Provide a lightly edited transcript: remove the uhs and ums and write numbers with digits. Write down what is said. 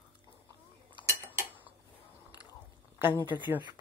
Они такие.